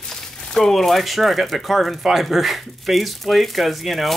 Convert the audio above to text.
Go a little extra. I got the carbon fiber base plate because, you know,